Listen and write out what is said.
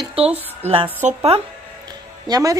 La sopa. Ya me